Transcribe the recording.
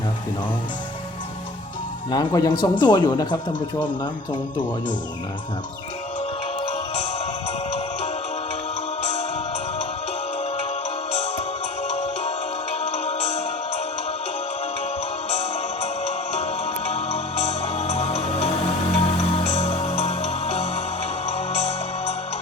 ครับพี่น้อง น้ำก็ยังทรงตัวอยู่นะครับท่านผู้ชมน้ำทรงตัวอยู่นะครับ